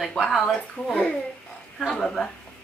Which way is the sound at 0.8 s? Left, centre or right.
Left.